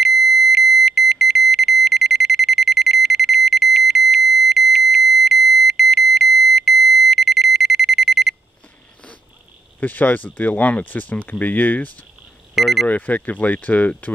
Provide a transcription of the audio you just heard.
This shows that the alignment system can be used very, very effectively to